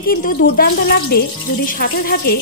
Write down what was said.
কিন্তু দুর্দান্ত লাগবে যদি সাথে থাকে।